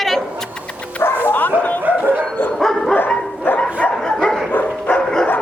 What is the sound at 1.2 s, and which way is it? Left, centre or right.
Bow-wow, left.